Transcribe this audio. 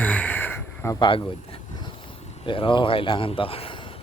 Mapagod. Pero kailangan to.